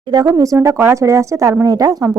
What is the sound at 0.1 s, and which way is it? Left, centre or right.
Speech, right.